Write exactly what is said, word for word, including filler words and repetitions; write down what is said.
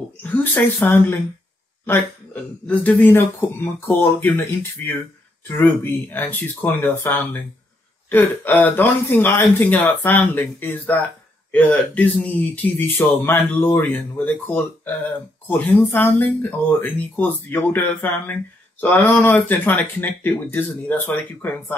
Who says foundling? Like, there's Davina McCall giving an interview to Ruby, and she's calling her a foundling. Dude, uh, the only thing I'm thinking about foundling is that uh, Disney T V show Mandalorian, where they call uh, call him foundling, or and he calls Yoda a foundling. So I don't know if they're trying to connect it with Disney. That's why they keep calling him.